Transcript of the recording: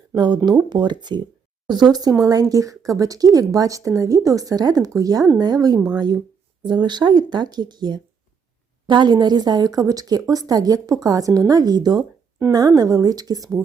на одну порцію. Зовсім маленьких кабачків, як бачите на відео, серединку я не виймаю. Залишаю так, як є. Далі нарізаю кабачки ось так, як показано на відео, на невеличкі смужки.